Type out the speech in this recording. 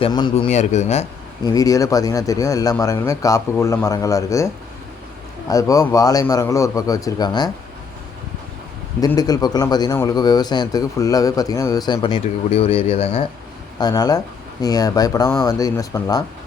செம்மண் பூமியாக இருக்குதுங்க. நீங்கள் வீடியோவில் பார்த்தீங்கன்னா தெரியும், எல்லா மரங்களுமே காப்புக்கு உள்ள மரங்களாக இருக்குது. அது போக வாழை மரங்களும் ஒரு பக்கம் வச்சுருக்காங்க. திண்டுக்கல் பக்கம்லாம் பார்த்தீங்கன்னா உங்களுக்கு விவசாயத்துக்கு ஃபுல்லாகவே பார்த்தீங்கன்னா விவசாயம் பண்ணிகிட்டு இருக்கக்கூடிய ஒரு ஏரியா தாங்க. அதனால் நீங்கள் பயப்படாமல் வந்து இன்வெஸ்ட் பண்ணலாம்.